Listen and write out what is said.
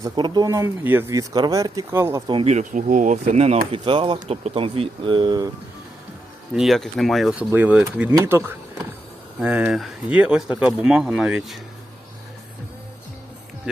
За кордоном, є звіт Car Vertical, автомобіль обслуговувався не на офіціалах, тобто там ніяких немає особливих відміток. Є ось така бумага навіть.